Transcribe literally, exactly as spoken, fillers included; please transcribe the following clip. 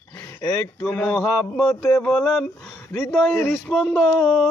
একটু মোহাব্বতে বলেন হৃদয়ের স্পন্দন।